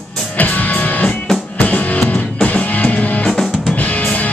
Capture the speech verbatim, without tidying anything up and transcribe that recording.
(no speech)